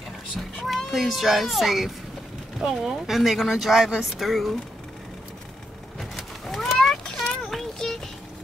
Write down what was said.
Please drive safe. Oh. And they're gonna drive us through. Where can we get?